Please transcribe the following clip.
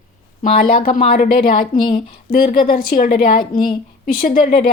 മാലാഖമാരുടെ രാജ്ഞി, ദീർഘദർശികളുടെ രാജ്ഞി, വിശുദ്ധരുടെ.